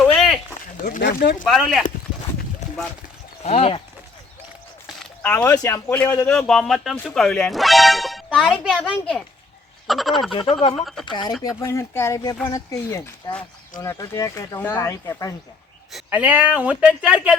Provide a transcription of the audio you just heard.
ઓએ. દોડ દોડ દોડ. ઉભા રહો લ્યા, ઉભા રહો. હા. આવો શેમ્પુ લેવા જતો તો ગામમાં તમે શું કહ્યું લે? તારી પેપન કે. તું તો જતો ગામમાં. કારે પેપર ને કારે પેપર જ કહીએ. તું નતો તે કે તો હું તારી પેપન છે. અલ્યા, હું તને ચાર કે.